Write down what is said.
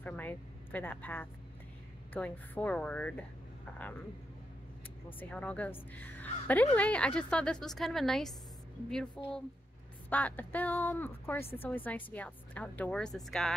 For that path going forward. We'll see how it all goes. But anyway, I just thought this was kind of a nice, beautiful spot to film. Of course, it's always nice to be outdoors. The sky.